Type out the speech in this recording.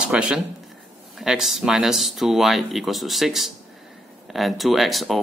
Question, x minus 2y equals to 6 and 2x over